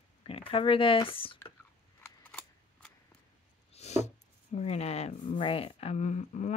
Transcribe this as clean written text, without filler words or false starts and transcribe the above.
I'm going to cover this. We're going to write a